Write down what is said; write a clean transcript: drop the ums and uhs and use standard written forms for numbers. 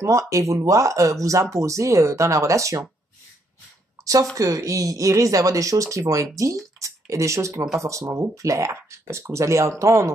Et vouloir vous imposer dans la relation. Sauf que il risque d'avoir des choses qui vont être dites et des choses qui vont pas forcément vous plaire parce que vous allez entendre.